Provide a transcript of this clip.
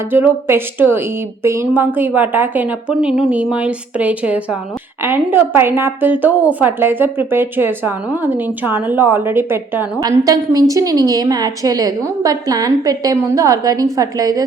మధ్యలో పెస్ట్ ఈ pain bunk ఇవి అటాక్ అయినప్పుడు నేను neem oil spray చేశాను. అండ్ పైనాపిల్తో ఫర్టిలైజర్ ప్రిపేర్ చేశాను. అది నేను ఛానల్లో ఆల్రెడీ పెట్టాను. అంతకు మించి నేను ఏం యాడ్ చేయలేదు. బట్ ప్లాంట్ పెట్టే ముందు ఆర్గానిక్ ఫర్టిలైజర్.